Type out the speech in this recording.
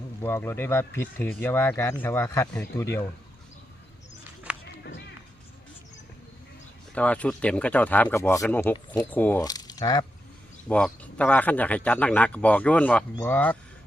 บอกเราได้ว่าผิดถืออย่าว่ากันถ้าว่าคัดให้ตัวเดียว แต่ว่าชุดเต็มก็เจ้าถามก็บอกกันว่าหกคู่ ครับ บอกแต่ว่าขั้นอยากให้จัดหนักๆก็บอกอยุ่นบ่ บอก